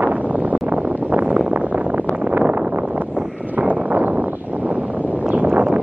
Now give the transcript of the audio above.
(no speech)